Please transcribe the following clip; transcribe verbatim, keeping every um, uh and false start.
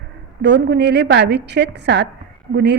दोन गुणिले बावीस छेद सात गुणिले.